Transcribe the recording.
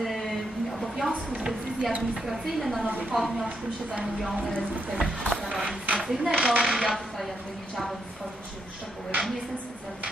Obowiązków, decyzje administracyjne na nowy podmiot, tym się zajmują specjaliści prawa administracyjnego i ja tutaj jakby nie chciałabym wchodzić w szczegóły, bo nie jestem specjalistą.